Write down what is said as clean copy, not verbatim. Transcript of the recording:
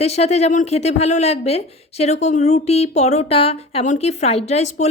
এর সাথে যেমন খেতে ভালো লাগবে, সেরকম রুটি, পরোটা, এমনকি ফ্রাইড রাইস।